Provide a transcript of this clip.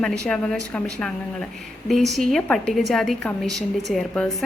മനുഷ്യാവകാശ കമ്മീഷൻ അംഗങ്ങൾ: ദേശീയ പട്ടികജാതി കമ്മീഷന്റെ ചെയർപേഴ്സൺ.